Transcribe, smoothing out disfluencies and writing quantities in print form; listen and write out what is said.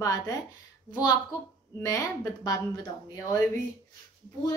बात है, वो आपको मैं बाद में बताऊंगी। और भी पूरा।